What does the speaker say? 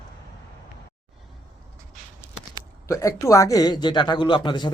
তো একটু আগে যে ডাটাগুলো আপনাদের সাথে